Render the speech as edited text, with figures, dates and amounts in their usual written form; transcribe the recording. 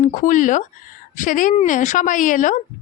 খুললো সেদিন সবাই এলো।